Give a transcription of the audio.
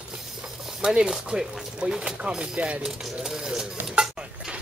My name is Quick, but you can call me Daddy.